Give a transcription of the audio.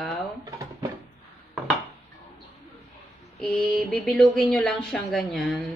Ibibilugin nyo lang siyang ganyan.